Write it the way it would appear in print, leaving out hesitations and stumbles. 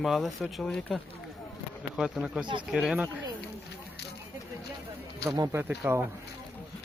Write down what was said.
Мали цього чоловіка. Приходьте на Косівський ринок. Дамо пити каву.